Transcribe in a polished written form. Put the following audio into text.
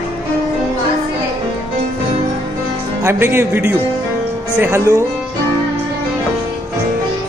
I am taking a video. Say hello.